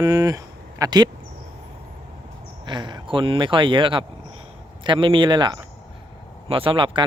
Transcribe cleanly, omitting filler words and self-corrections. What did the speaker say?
อาทิตย์ คนไม่ค่อยเยอะครับ แทบไม่มีเลยล่ะ เหมาะสำหรับการ